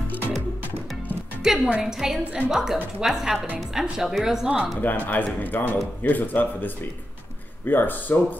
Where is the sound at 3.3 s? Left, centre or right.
Right.